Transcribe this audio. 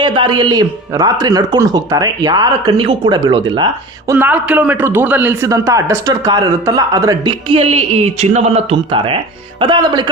ದಾರಿಯಲ್ಲಿ ರಾತ್ರಿ ನಡ್ಕೊಂಡು ಹೋಗ್ತಾರೆ, ಯಾರ ಕಣ್ಣಿಗೂ ಕೂಡ ಬೀಳೋದಿಲ್ಲ. ಒಂದು 4 ಕಿಲೋಮೀಟರ್ ದೂರದಲ್ಲಿ ನಿಲ್ಲಿಸಿದಂತಹ ಡಸ್ಟರ್ ಕಾರ್ ಇರುತ್ತಲ್ಲ, ಅದರ ಡಿಕ್ಕಿಯಲ್ಲಿ ಈ ಚಿನ್ನವನ್ನ ತುಂಬ್ತಾರೆ. ಅದಾದ ಬಳಿಕ.